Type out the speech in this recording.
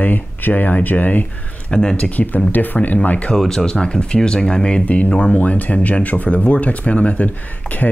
Jij, and then to keep them different in my code so it's not confusing, I made the normal and tangential for the vortex panel method K